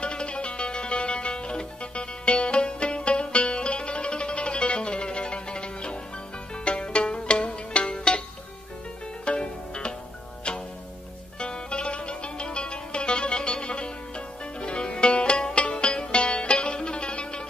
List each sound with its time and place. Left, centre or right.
0.0 s music: left
9.2 s music: left
11.3 s music: left